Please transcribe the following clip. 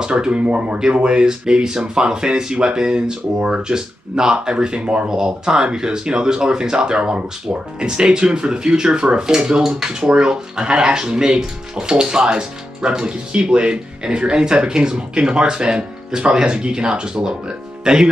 Start doing more and more giveaways, maybe some Final Fantasy weapons, or just not everything Marvel all the time, because, you know, there's other things out there I want to explore. And stay tuned for the future for a full build tutorial on how to actually make a full-size replica Keyblade. And if you're any type of Kingdom Hearts fan, this probably has you geeking out just a little bit. Thank you.